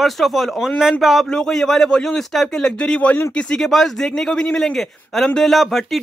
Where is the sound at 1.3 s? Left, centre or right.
Centre.